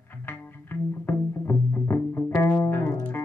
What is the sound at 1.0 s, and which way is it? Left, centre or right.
Music, left.